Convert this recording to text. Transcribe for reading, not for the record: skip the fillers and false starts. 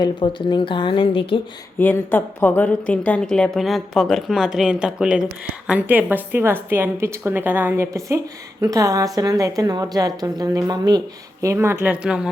వెళ్ళిపోతుంది. ఇంకా ఆనందికి ఎంత పొగరు, తినటానికి లేకపోయినా పొగరుకి మాత్రం ఏం తక్కువ లేదు, అంతే బస్తీ వస్తీ అనిపించుకుంది కదా అని చెప్పేసి ఇంకా సునంద అయితే నోరు జారుతుంటుంది. మమ్మీ ఏం మాట్లాడుతున్నావు?